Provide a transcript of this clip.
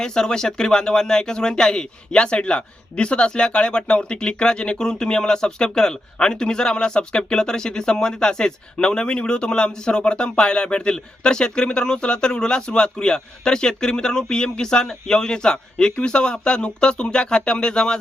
सर्व शेतकरी बांधवांना एकच विनंती आहे, या साईडला दिसत असल्या काळ्या बटनावरती क्लिक करा, जेणेकरून तुम्ही आम्हाला सबस्क्राईब कराल आणि तुम्ही जर आम्हाला सबस्क्राईब केलं तर शेती संबंधित असेच नवनवीन व्हिडिओ तुम्हाला आमचे सर्वप्रथम पाहायला भेटतील. तर शेतकरी मित्रांनो, चला तर व्हिडिओला सुरुवात करूया. तर शेतकरी मित्रांनो, पीएम किसान योजनेचा 21वा हप्ता नुकताच तुमच्या खात्यामध्ये जमा.